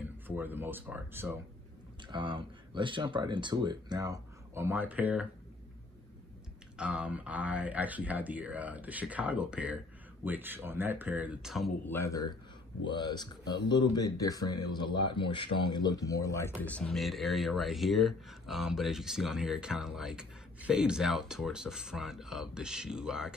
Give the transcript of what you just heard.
For the most part. So let's jump right into it. Now, on my pair, I actually had the Chicago pair, which on that pair, the tumbled leather was a little bit different. It was a lot more strong. It looked more like this mid area right here. But as you can see on here, it kind of like fades out towards the front of the shoe. I